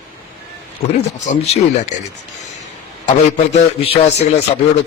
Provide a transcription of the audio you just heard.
ഒരു സംശയമില്ല കാര്യത്തിൽ. അപ്പൊ ഇപ്പോഴത്തെ വിശ്വാസികളെ സഭയോട്.